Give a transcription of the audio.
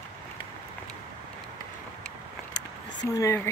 This one over